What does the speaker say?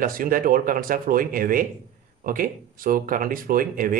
Assume that all currents are flowing away. Okay, so current is flowing away.